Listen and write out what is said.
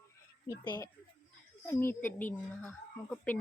มีแต่ดินนะคะ มันก็เป็น